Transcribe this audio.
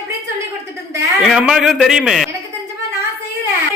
எப்படின்னு சொல்லி கொடுத்துட்டு இருந்தேன். எங்க அம்மாவுக்கு தான் தெரியுமே. எனக்கு தெரிஞ்ச மாதிரி நான் செய்யறேன்.